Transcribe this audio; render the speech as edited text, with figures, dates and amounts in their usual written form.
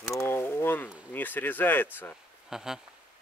Но он не срезается. Угу.